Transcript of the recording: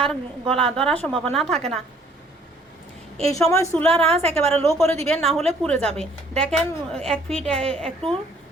আর গলা ধরার সম্ভাবনা থাকে না। এই সময় চুলার আঁচ একেবারে লো করে দিবেন, না হলে পুড়ে যাবে। দেখেন এক ফিট একটু।